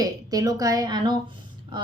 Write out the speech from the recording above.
તે લોકોએ આનો.